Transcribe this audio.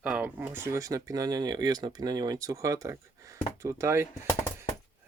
A, możliwość napinania, nie, jest napinanie łańcucha, tak, tutaj.